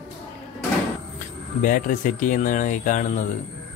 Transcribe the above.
Battery set ചെയ്യുന്നതാണ് ഈ കാണുന്നത്.